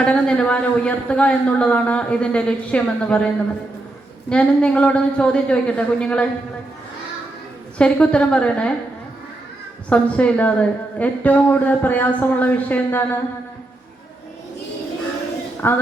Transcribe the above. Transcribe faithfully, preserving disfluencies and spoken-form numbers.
പഠന നിലവാരം ഉയർത്തുക എന്നുള്ളതാണ് ഇതിന്റെ ലക്ഷ്യമെന്ന് പറയുന്നത്. ഞാൻ നിങ്ങളോടൊന്ന് ചോദ്യം ചോദിക്കട്ടെ കുഞ്ഞുങ്ങളെ? ശരിക്കും ഉത്തരം പറയണേ, സംശയമില്ലാതെ. ഏറ്റവും കൂടുതൽ പ്രയാസമുള്ള വിഷയം എന്താണ്?